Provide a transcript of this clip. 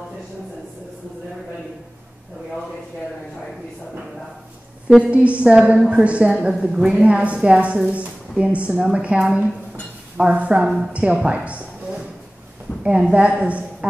Politicians and citizens and everybody, that we all get together and try to do something about. 57% of the greenhouse gases in Sonoma County are from tailpipes. And that is